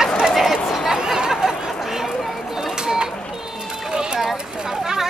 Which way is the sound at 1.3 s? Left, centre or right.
Centre.